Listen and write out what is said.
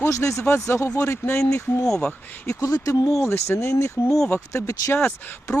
Кожен з вас заговорить на іних мовах. І коли ти молишся на іних мовах, в тебе час.